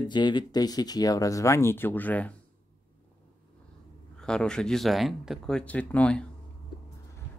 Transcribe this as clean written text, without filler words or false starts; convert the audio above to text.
9000 евро. Звоните уже. Хороший дизайн такой цветной.